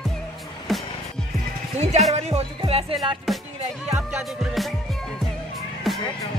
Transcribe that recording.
3-4 बारी हो चुके हैं, वैसे लास्ट वर्किंग रहेगी। आप क्या देख रहे हो बेटा?